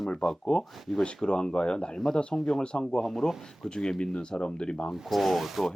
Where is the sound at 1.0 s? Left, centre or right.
Left.